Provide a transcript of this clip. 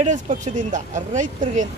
JDS ಪಕ್ಷದಿಂದ ರೈತರಿಗೆ.